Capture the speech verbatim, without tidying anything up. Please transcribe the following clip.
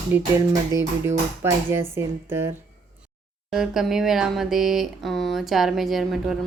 डिटेलमध्ये व्हिडिओ पाहिजे असेल तर. तर कमी वेळामध्ये चार मेजरमेंटवर.